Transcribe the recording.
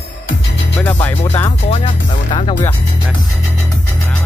Bây giờ 718 có nhá, 718 trong kia. Đây.